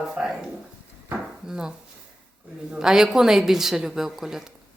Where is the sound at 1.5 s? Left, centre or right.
Centre.